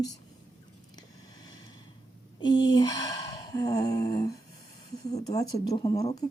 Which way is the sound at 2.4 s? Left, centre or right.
Left.